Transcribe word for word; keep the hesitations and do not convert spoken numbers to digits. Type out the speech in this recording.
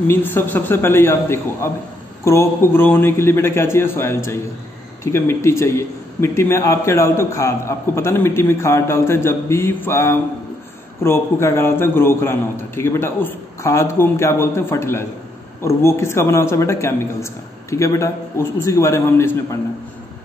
Mean सब सबसे पहले ये आप देखो, अब क्रॉप को ग्रो होने के लिए बेटा क्या चाहिए? सॉइल चाहिए, ठीक है, मिट्टी चाहिए। मिट्टी में आप क्या डालते हो? खाद। आपको पता ना मिट्टी में खाद डालते हैं जब भी क्रॉप को क्या कराता है, ग्रो कराना होता है, ठीक है बेटा। उस खाद को हम क्या बोलते हैं? फर्टिलाइजर। और वो किसका बना होता है बेटा? केमिकल्स का, ठीक है बेटा। उस उसी के बारे में हमने इसमें पढ़ना है।